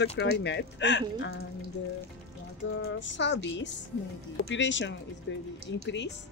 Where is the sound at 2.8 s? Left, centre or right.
Left.